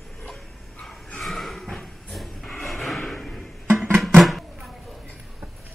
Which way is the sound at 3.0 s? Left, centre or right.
Centre.